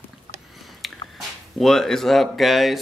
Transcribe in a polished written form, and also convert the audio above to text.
What is up, guys?